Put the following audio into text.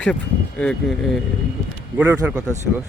গড়ে ওঠার কথা ছিল।